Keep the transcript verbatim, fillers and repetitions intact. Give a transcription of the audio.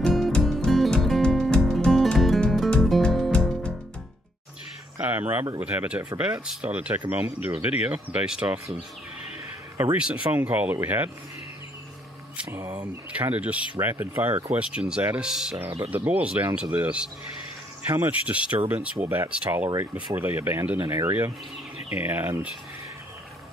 Hi, I'm Robert with Habitat for Bats. Thought I'd take a moment and do a video based off of a recent phone call that we had. Um, kind of just rapid fire questions at us, uh, but that boils down to this. How much disturbance will bats tolerate before they abandon an area? And